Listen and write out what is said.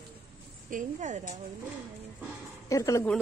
ఏం కాదురా, వదిలే. ఎవరికైనా గుండు.